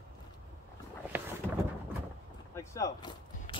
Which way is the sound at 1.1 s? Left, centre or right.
Centre.